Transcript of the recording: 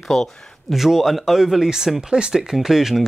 People draw an overly simplistic conclusion and